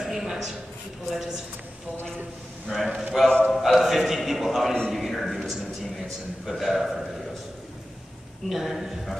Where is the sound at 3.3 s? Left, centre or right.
Left.